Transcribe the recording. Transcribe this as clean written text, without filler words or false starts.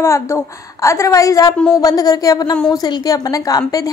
जवाब दो, अदरवाइज आप मुंह बंद करके अपना मुंह सिल के अपने काम पे।